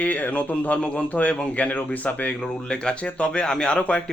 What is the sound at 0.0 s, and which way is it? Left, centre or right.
Speech, left.